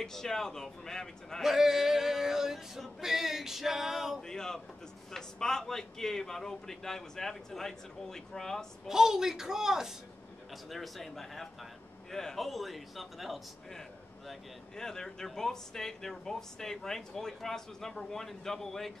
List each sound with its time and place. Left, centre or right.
0.0 s speech: centre
1.4 s male singing: centre
4.2 s speech: centre
8.8 s a woman's voice: centre
10.7 s male singing: centre
14.8 s speech: centre